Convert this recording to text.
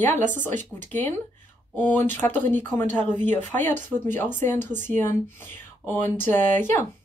Ja, lasst es euch gut gehen und schreibt doch in die Kommentare, wie ihr feiert. Das würde mich auch sehr interessieren. Und ja.